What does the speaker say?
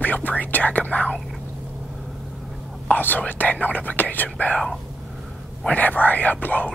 Feel free to check them out. Also hit that notification bell whenever I upload.